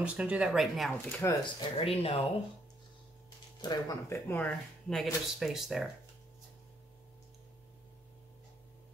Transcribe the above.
I'm just going to do that right now because I already know that I want a bit more negative space there.